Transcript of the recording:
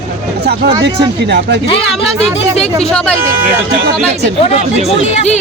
আচ্ছা, আপনারা দেখছেন কিনা? আপনারা কি জি, আমরা দেখছি, সবাই দেখছি, সবাই দেখছেন? জি।